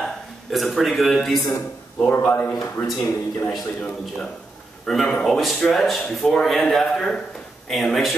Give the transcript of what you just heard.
Is a pretty good, decent lower body routine that you can actually do in the gym. Remember, always stretch before and after, and make sure